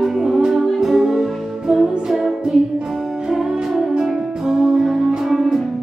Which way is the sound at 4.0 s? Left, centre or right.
Centre.